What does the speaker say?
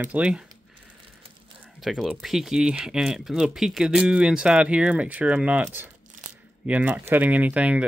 Take a little peeky-doo inside here. Make sure I'm not, again, not cutting anything.